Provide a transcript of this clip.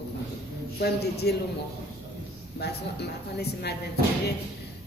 Frè m di Dieu mò. M pa konnen si madanm sonje.